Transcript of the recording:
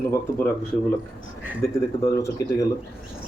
বক্তব্য রাখবো সে উপলক্ষে। দেখতে দেখতে 10 বছর কেটে গেল।